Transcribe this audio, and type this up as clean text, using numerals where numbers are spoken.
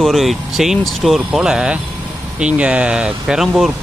ஒரு chain store போல் இங்கே பெரம்பூர்.